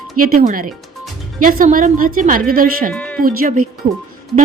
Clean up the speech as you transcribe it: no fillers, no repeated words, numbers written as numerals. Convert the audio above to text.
येथे होणार आहे. या समारंभाचे मार्गदर्शन पूज्य भिक्खू.